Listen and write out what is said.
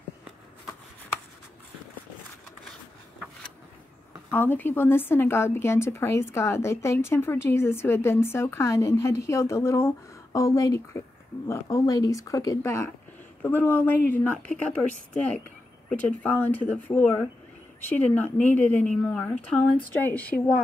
All the people in the synagogue began to praise God. They thanked him for Jesus, who had been so kind and had healed the little old lady's crooked back. The little old lady did not pick up her stick, which had fallen to the floor. She did not need it any more. Tall and straight she walked.